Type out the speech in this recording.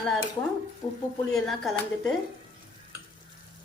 நல்லாயிருக்கும். உப்பு புளியெல்லாம் கலந்துட்டு.